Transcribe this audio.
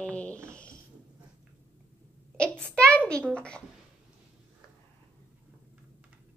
It's standing.